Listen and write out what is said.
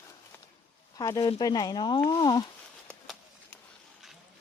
พาเดินไปไหนเนาะ